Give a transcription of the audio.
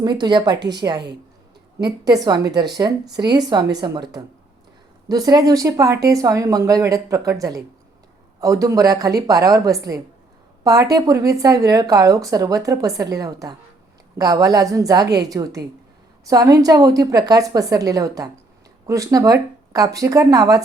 मी तुझ्या पाठीशी आहे. नित्य स्वामी दर्शन. श्री स्वामी समर्थ. दुसऱ्या दिवशी पहाटे स्वामी मंगळवेढ्यात प्रकट झाले. औदुंबराखाली पारावर बसले. पहाटेपूर्वीचा विरळ काळोख सर्वत्र पसरलेला होता. गावाला अजून जाग यायची होती. स्वामींच्या भोवती प्रकाश पसरलेला होता. कृष्णभट कापशीकर नावाचा.